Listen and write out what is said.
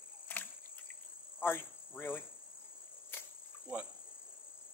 Are you really? What?